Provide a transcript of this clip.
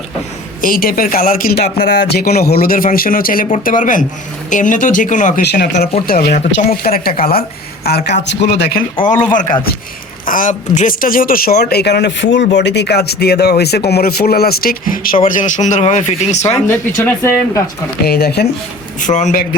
এই টাইপের কালার কিন্তু আপনারা যে কোনো হলুদের ফাংশনেও চাইলে পড়তে পারবেন, এমনিতেও যে কোনো অকেশনে আপনারা পড়তে পারবেন। এত চমৎকার একটা কালার। আর কাজগুলো দেখেন, অল ওভার কাজ। ড্রেসটা যেহেতু শর্ট, এই কারণে ফুল বডিতে কাজ দিয়ে দেওয়া হয়েছে। কোমরে ফুল এলাস্টিক, সবার যেন সুন্দরভাবে ফিটিংস হয়। সামনে পিছনে সেম কাজ করা। এই দেখেন, ফ্রন্ট ব্যাক।